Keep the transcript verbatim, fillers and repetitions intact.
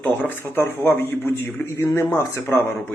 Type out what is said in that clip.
Фотограф сфотографував її будівлю, і він не мав це право робити.